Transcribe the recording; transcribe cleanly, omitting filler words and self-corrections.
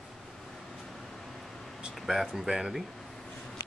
Just a bathroom vanity.